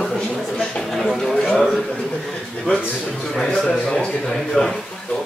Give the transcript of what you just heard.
Kurz zu meiner Person. Ich bin ja da.